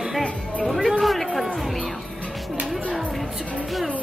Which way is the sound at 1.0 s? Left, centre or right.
Centre.